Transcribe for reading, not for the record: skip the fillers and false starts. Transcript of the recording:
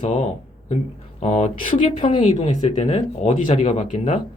축의 평행 이동했을 때는 어디 자리가 바뀐다?